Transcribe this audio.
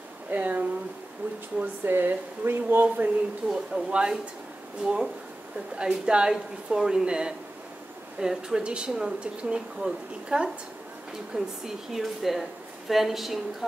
Which was rewoven into a white work that I dyed before in a traditional technique called ikat. You can see here the vanishing